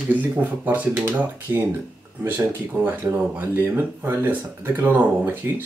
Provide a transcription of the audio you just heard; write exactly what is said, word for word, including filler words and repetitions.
قلت لكم في ال partie الأولى كاين مثلا كيكون واحد le nombre على اليمين وعلى اليسار، داك le nombre ما كاينش.